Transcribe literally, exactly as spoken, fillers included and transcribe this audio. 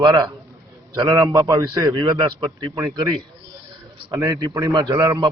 દ્વારા જલારામ બાપા વિશે વિવાદાસ્પદ ટિપ્પણી કરી અને એ ટિપ્પણીમાં જલારામ બાપા.